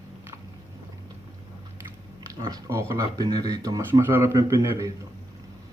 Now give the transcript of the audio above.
As okra pinirito. Mas masarap yung pinirito.